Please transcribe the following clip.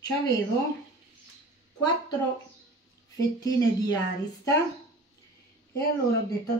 C'avevo 4 fettine di arista e allora ho detto